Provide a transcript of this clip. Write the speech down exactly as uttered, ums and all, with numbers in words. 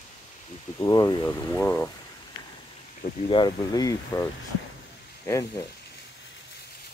He's the glory of the world. But you gotta believe first in him.